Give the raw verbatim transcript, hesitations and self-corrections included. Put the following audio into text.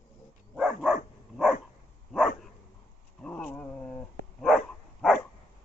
(no speech)